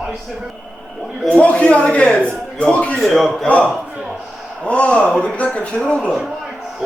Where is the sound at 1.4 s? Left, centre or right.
Left.